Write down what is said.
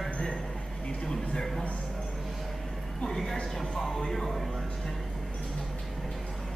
He's doing dessert now? Well, you guys can't follow your own last.